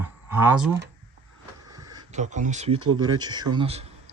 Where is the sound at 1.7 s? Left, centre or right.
Centre.